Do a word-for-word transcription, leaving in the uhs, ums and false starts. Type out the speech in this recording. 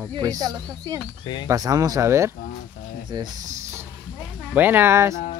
Pues Y ahorita lo está haciendo. Sí. Pasamos a ver. Vamos a ver. Entonces, buenas.